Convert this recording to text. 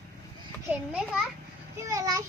เห็นไหมคะ ที่เวลา